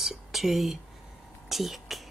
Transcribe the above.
To take.